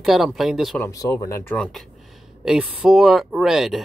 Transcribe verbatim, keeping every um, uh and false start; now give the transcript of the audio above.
God, I'm playing this when I'm sober, not drunk. A four red.